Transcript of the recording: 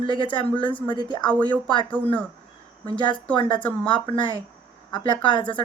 लगेच ॲम्ब्युलन्समध्ये ते अवयव पाठवणं म्हणजे आज तोंडाचं माप नाही, आपल्या काळजाचा.